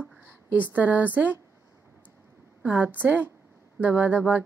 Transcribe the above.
इस तरह से हाथ से दबा दबा।